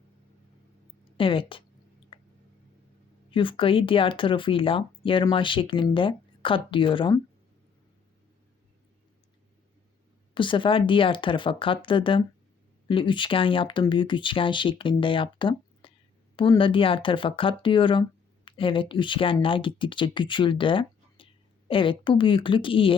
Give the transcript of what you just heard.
Evet. Yufkayı diğer tarafıyla yarım ay şeklinde katlıyorum. Bu sefer diğer tarafa katladım. Böyle üçgen yaptım. Büyük üçgen şeklinde yaptım. Bunu da diğer tarafa katlıyorum. Evet, üçgenler gittikçe küçüldü. Evet, bu büyüklük iyi.